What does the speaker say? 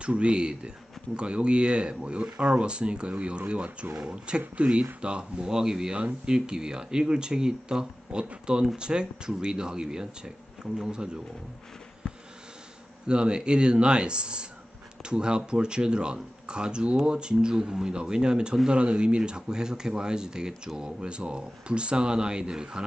To read. 그러니까 여기에 뭐 are 왔으니까 여기 여러 개 왔죠. 책들이 있다. 뭐 하기 위한? 읽기 위한. 읽을 책이 있다. 어떤 책? To read 하기 위한 책. 형용사죠. 그 다음에 it is nice to help poor children. 가주어 진주어 구문이다. 왜냐하면 전달하는 의미를 자꾸 해석해 봐야지 되겠죠. 그래서 불쌍한 아이들, 가난.